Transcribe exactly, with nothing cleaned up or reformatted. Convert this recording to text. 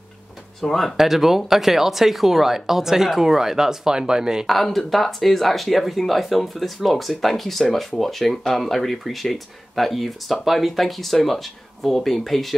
It's alright. Edible? Okay, I'll take all right. I'll take all right. That's fine by me. And that is actually everything that I filmed for this vlog. So thank you so much for watching. Um, I really appreciate that you've stuck by me. Thank you so much for being patient.